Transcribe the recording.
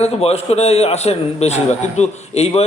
তো বয়স্করাই আসেন বেশিরভাগ, কিন্তু এই বয়সে।